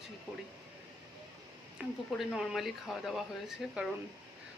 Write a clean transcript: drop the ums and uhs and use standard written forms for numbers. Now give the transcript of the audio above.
করি। দুপুরে নর্মালি খাওয়া দাওয়া হয়েছে, কারণ